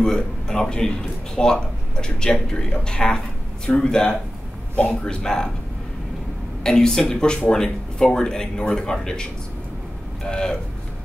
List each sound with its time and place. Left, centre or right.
0.0 s speech: centre
6.6 s speech: centre